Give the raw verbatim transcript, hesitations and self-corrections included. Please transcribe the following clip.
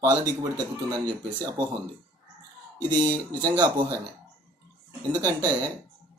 పాల దిగుబడి తగ్గుతుందని చెప్పేసి అపోహ ఉంది. ఇది నిజంగా అపోహనే. ఎందుకంటే